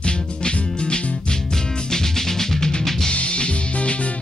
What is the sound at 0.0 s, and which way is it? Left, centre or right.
Music, left.